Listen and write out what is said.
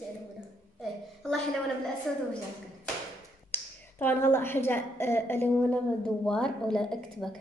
الونها. إيه الله حلونا بالاسود ورجعت. طبعا هلا حرجع الونها بالدوار ولا اكتبها.